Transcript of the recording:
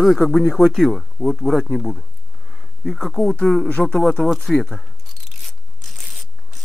Как бы не хватило, вот врать не буду. И какого-то желтоватого цвета.